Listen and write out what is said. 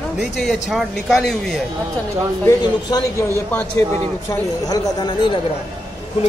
नीचे ये छांट निकाली हुई है। अच्छा, पेटी नुकसानी क्यों? ये 5-6 पेटी नुकसानी है, हल्का दाना नहीं लग रहा। खुली।